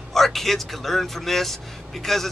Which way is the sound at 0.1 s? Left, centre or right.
Centre.